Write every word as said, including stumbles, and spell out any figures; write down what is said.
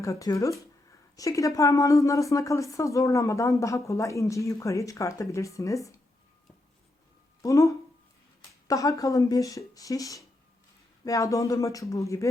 Katıyoruz. Bu şekilde parmağınızın arasına kalırsa zorlamadan daha kolay inciyi yukarıya çıkartabilirsiniz. Bunu daha kalın bir şiş veya dondurma çubuğu gibi.